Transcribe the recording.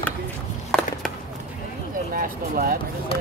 The national labs.